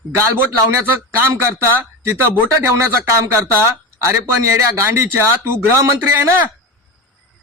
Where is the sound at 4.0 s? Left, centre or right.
Right.